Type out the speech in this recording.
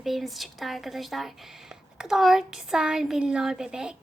Bebeğimiz çıktı arkadaşlar. Ne kadar güzel bir lol bebek.